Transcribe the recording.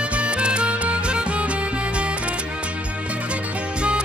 (no speech)